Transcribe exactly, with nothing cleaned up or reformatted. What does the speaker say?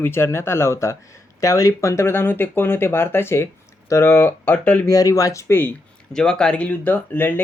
विचारण्यात आला होता. त्यावेळी पंतप्रधान होते कोण होते भारताचे? तर अटल बिहारी वाजपेयी. जेव्हा कारगिल युद्ध लढले.